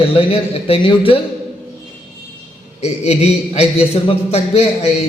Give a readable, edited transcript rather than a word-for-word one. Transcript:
লাইনের একটাই নিউট্রাল, এটি আইপিএস এর মধ্যে থাকবে। এই।